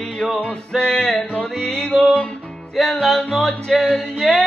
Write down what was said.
Yo se lo digo, si en las noches.